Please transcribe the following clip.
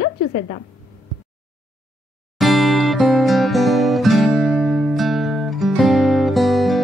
చూసేద్దాం.